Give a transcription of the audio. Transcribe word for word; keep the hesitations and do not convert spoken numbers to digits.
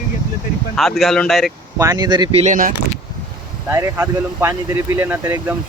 हात घालून डायरेक्ट पाणी जरी पिले ना, डायरेक्ट हात घालून पाणी जरी पिले ना, तर एकदम.